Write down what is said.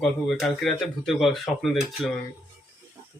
গল্প বলি। কালকে রাতে ভূতের স্বপ্ন দেখছিলাম আমি।